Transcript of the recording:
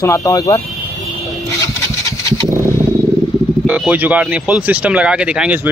सुनाता हूँ एक बार, कोई जुगाड़ नहीं, फुल सिस्टम लगा के दिखाएंगे इस।